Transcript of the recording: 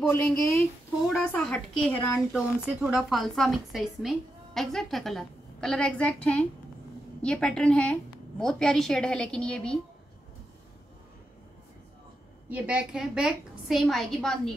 बोलेंगे थोड़ा सा हटके है रानी टोन से, थोड़ा फालसा मिक्स है इसमें। एग्जैक्ट है colour, colour exact है। ये पैटर्न है, बहुत प्यारी शेड है, लेकिन ये भी, ये बैक है, बैक सेम आएगी बांधनी।